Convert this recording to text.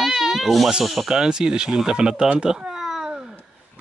Oma is op vakantie, dus jullie moeten even naar tante.